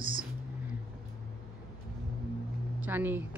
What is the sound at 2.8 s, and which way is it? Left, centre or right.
Speech, centre.